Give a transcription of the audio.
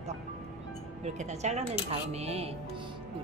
이렇게 다 잘라낸 다음에.